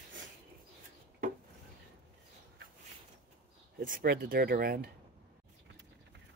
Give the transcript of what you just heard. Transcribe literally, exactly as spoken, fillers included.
It spread the dirt around.